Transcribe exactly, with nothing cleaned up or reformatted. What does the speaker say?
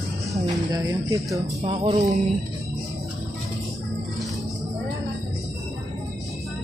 Hyundai. Ang cute oh. Mga Kurumi.